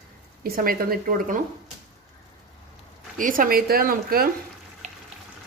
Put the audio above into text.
ഈ സമയത്തൊന്ന് ഇട്ട് കൊടുക്കണം. ഈ സമയത്ത് നമുക്ക്